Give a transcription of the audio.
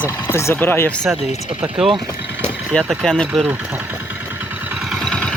Хтось забирає все, дивіться, отаке о, я таке не беру.